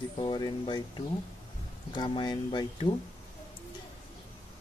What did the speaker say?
The power n by 2 gamma n by 2.